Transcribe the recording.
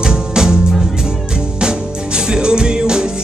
Fill me with.